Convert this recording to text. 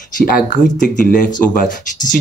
She agreed to take the leftovers. She